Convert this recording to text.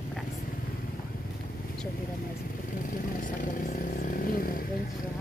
Praça. Deixa eu virar mais um pouquinho aqui e mostrar pra vocês. Linda, vem de lá.